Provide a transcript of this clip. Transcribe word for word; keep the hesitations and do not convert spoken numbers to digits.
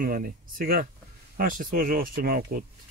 Сега аз ще сложа още малко от